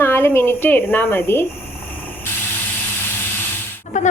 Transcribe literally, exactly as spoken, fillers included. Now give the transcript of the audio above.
നാല് മിനിറ്റ് ഇരുന്നാൽ മതി. അപ്പം.